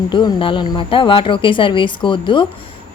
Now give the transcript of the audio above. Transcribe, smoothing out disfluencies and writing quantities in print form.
ఉండాలన్నమాట. వాటర్ ఒకేసారి వేసుకోవద్దు.